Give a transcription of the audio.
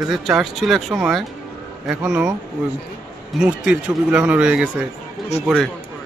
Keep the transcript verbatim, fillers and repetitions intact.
Church ছিল এক সময়, এখনো ওই মূর্তির ছবিগুলো এখনো রয়ে গেছে উপরে।